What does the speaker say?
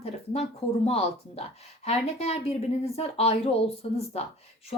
Tarafından koruma altında. Her ne kadar birbirinizden ayrı olsanız da şu